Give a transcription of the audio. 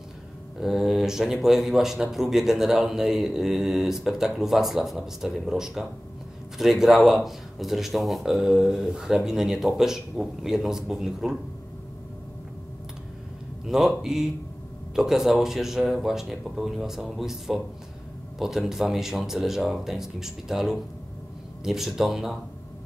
Że nie pojawiła się na próbie generalnej spektaklu Wacław na podstawie Mrożka, w której grała zresztą hrabinę Nietoperz, jedną z głównych ról. No i okazało się, że właśnie popełniła samobójstwo. Potem 2 miesiące leżała w gdańskim szpitalu, nieprzytomna.